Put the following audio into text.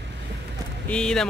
I idemo.